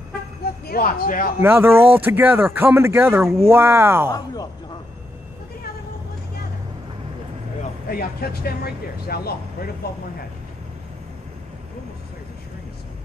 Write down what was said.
Watch out. Now they're all together, coming together. Wow. Look at how they're all going together. Hey, I'll catch them right there. Sal, look, right above my head. Almost like it's a string.